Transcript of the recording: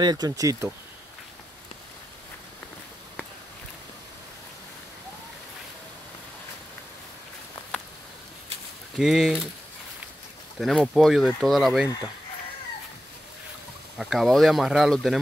El chonchito. Aquí tenemos pollo de toda la venta. Acabado de amarrarlo, tenemos.